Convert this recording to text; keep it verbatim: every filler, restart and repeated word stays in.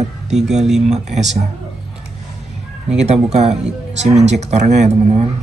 tiga lima S ya. Ini kita buka SIM injektornya ya teman-teman.